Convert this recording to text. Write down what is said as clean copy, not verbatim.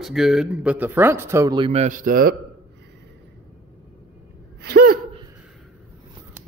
Good, but the front's totally messed up.